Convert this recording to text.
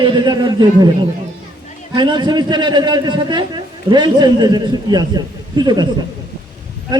এই রেজাল্ট আর যোগ হবে না। ফাইনাল সেমিস্টারের রেজাল্টের সাথে রোল চেঞ্জের কি আছে, সুযোগ আছে। তাহলে।